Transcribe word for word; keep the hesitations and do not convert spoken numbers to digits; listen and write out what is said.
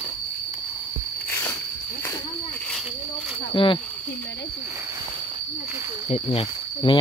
อืม พิมพ์เลยได้สิ เฮ็ดหยังไม่